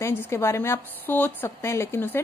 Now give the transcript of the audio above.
हैं, जिसके बारे में आप सोच सकते हैं लेकिन उसे।